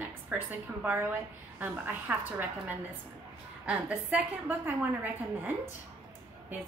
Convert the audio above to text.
Next person can borrow it, but I have to recommend this one. The second book I want to recommend is